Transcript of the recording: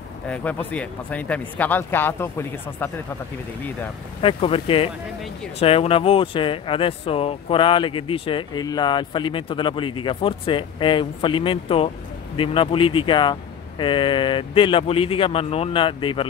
Come posso dire, passando in termini, scavalcato quelle che sono state le trattative dei leader. Ecco perché c'è una voce adesso corale che dice il fallimento della politica. Forse è un fallimento di una politica, della politica, ma non dei parlamentari.